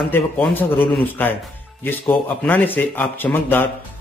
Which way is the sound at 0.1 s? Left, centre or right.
Centre.